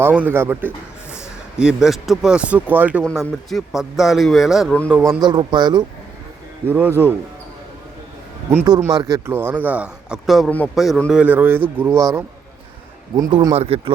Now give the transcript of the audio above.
బాగుంది కాబట్టి ఈ best plus quality ఉన్న మిర్చి 14,200 రూపాయలు ఈరోజు గుంటూరు మార్కెట్లో, అనగా అక్టోబర్ 30, 2025 గురువారం గుంటూరు మార్కెట్లో.